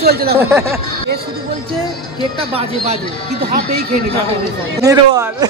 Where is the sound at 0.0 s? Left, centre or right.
Right.